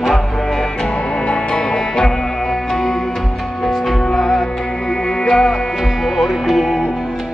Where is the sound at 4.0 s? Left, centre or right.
Centre.